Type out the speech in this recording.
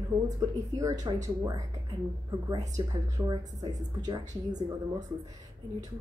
Holds. But if you're trying to work and progress your pelvic floor exercises, but you're actually using other muscles, then you're